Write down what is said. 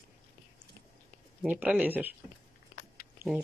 Не пролезешь. Не.